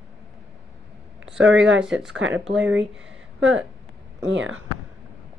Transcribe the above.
Sorry guys, it's kind of blurry, but yeah.